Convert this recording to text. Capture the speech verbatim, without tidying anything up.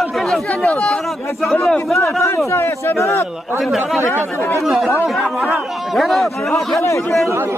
كلهم كلهم كلهم يا شباب.